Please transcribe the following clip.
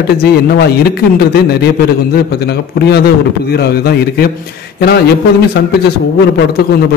Strategy என்னவா இருக்குன்றதே நிறைய பேருக்கு வந்து பார்த்தீங்கன்னா புரியாத ஒரு புதிராகவே தான் இருக்குது. ஏன்னா எப்போதுமே சன் பிக்சர்ஸ் ஒவ்வொரு படத்துக்கும் வந்து.